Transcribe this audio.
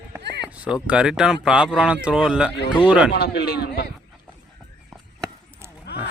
So கரெக்டான ப்ராப்பரான throw இல்லை. 2 ரன். ஃபீல்டிங் நண்பா.